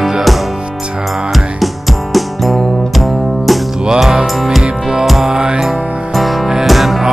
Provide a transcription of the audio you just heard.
Of time, you'd love me blind and